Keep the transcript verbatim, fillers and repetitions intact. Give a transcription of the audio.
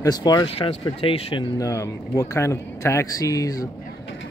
As far as transportation, um, what kind of taxis?